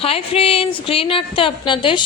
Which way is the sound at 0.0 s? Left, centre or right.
Left.